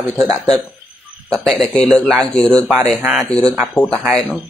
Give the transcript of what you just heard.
វាធ្វើដាក់ទឹកកតិដែលគេលើកឡើងជារឿងបរិហាជារឿងអភូតហេតុនោះ។